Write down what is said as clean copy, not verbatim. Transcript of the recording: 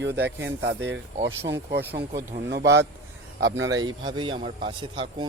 দেখেন তাদের অসংখ্য অসংখ্য ধন্যবাদ। আপনারা এইভাবেই আমার পাশে থাকুন।